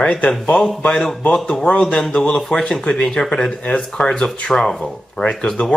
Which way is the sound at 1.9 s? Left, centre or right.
Centre.